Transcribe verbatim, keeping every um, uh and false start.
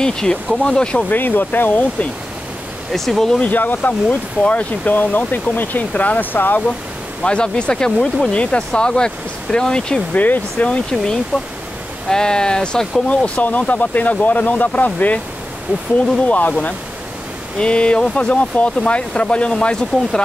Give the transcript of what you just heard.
Como andou chovendo até ontem, esse volume de água está muito forte, então não tem como a gente entrar nessa água. Mas a vista aqui é muito bonita, essa água é extremamente verde, extremamente limpa. É... Só que como o sol não está batendo agora, não dá para ver o fundo do lago, né? E eu vou fazer uma foto mais, trabalhando mais o contraste.